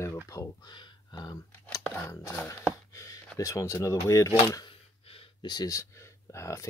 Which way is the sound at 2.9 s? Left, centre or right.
Left.